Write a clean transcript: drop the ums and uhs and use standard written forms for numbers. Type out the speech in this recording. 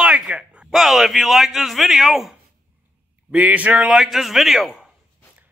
Like it. Well, if you like this video, be sure to like this video.